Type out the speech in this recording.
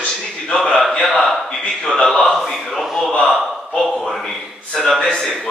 Činiti dobra djela i biti od Allahovih robova pokornih 70